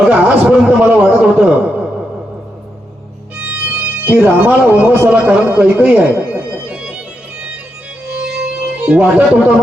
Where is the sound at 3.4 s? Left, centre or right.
Right.